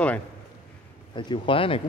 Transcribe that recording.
Các bạn. Thì chìa khóa này cũng.